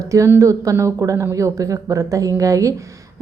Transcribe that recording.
ಪ್ರತಿಯೊಂದು ಉತ್ಪನ್ನವೂ ಕೂಡ ನಮಗೆ ಉಪಯೋಗಕ್ಕೆ ಬರುತ್ತೆ. ಹೀಗಾಗಿ.